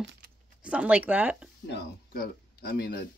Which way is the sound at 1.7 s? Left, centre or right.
Left.